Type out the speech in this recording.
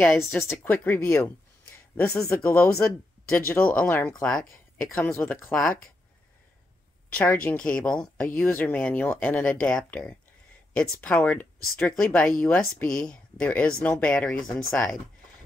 Guys, just a quick review. This is the Goloza digital alarm clock. It comes with a clock, charging cable, a user manual, and an adapter. It's powered strictly by USB. There is no batteries inside.